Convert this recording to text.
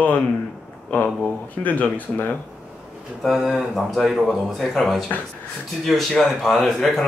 어떤 뭐 힘든 점이 있었나요? 일단은 남자 1호가 너무 셀카를 많이 찍었어요. 스튜디오 시간의 반을 셀카를.